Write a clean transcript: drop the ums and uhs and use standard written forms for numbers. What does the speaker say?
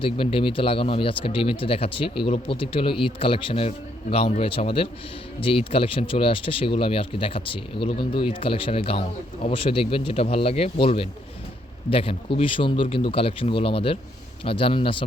দেখবেন ডেমিতে লাগানো, আমি আজকে ডেমিতে দেখাচ্ছি। এগুলো প্রত্যেকটা হলো ঈদ কালেকশনের গাউন রয়েছে আমাদের, যে ঈদ কালেকশন চলে আসছে সেগুলো আমি আর কি দেখাচ্ছি। এগুলো কিন্তু ঈদ কালেকশনের গাউন, অবশ্যই দেখবেন, যেটা ভালো লাগে বলবেন। দেখেন খুবই সুন্দর কিন্তু কালেকশনগুলো আমাদের। আর জানেন না।